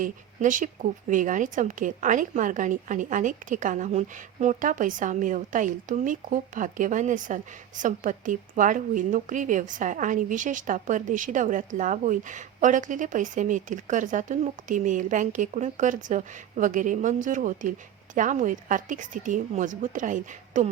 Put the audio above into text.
नशीब खूप वेगाने चमकेल. अनेक मार्गांनी आणि अनेक ठिकाणाहून मोठा पैसा मिळवता येईल. तुम्ही खूप भाग्यवान असाल. संपत्ती वाढ होईल. नोकरी, व्यवसाय आणि विशेषतः परदेशी दौऱ्यात लाभ होईल. अडकलेले पैसे मिळतील. कर्जातून मुक्ती मिळेल. बँकेकडून कर्ज वगैरे मंजूर होतील. त्यामुळे आर्थिक स्थिती मजबूत राहील.